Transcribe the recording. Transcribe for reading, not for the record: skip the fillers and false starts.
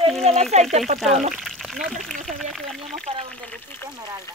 Miren, el aceite, pescado. No, porque yo sabía que veníamos para donde Lupita Esmeralda.